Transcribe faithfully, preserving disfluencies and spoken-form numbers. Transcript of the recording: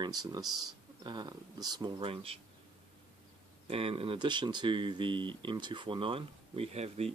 In this, uh, this small range. And in addition to the M two four nine, we have the